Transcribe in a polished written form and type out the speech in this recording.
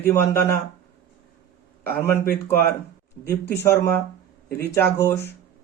Mandhana, Harmanpreet Kaur, Deepti Sharma, Richa Ghosh.